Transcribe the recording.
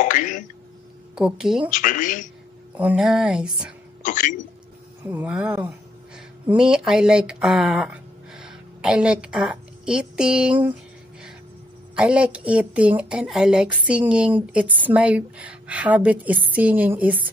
Walking, Cooking. Swimming, Oh, nice. Cooking. Wow. Me, I like eating. I like eating and I like singing. It's my habit is singing is.